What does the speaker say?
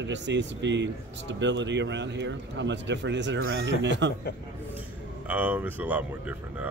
There seems to be stability around here. How much different is it around here now? It's a lot more different now.